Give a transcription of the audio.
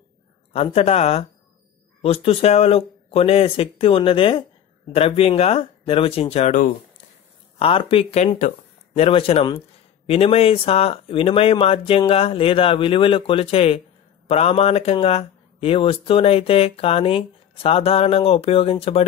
అంతటా వస్తుసేవలు కొనే శక్తి ఉన్నదే ద్రవ్యంగా నిర్వచించాడు. ఆర్పి కెంట్ నిర్వచనం వినిమయ మాధ్యంగా లేదా విలువలు కొలిచే ప్రామాణికంగా ఏ వస్తువునైతే కానీ సాధారణంగా ఉపయోగించబడే.